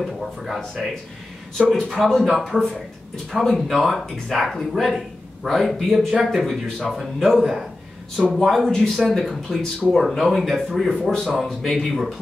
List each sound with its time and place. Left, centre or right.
0.0 s speech: centre
1.7 s speech: centre
10.9 s speech: centre